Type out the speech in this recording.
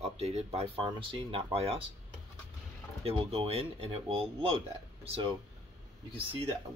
Updated by Farmasi, not by us. It will go in and it will load that. So you can see that.